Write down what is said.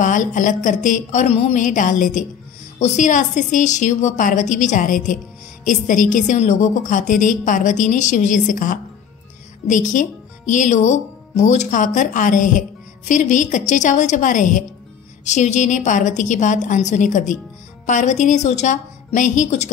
बाल अलग करते और मुंह में डाल लेते। उसी रास्ते से शिव व पार्वती भी जा रहे थे। इस तरीके से उन लोगों को खाते देख पार्वती ने शिवजी से कहा, देखिए ये लोग भोज खाकर आ रहे हैं, फिर भी कच्चे चावल चबा रहे हैं। शिवजी ने पार्वती की बात अनसुनी कर दी। पार्वती ने सोचा, मैं ही कुछ।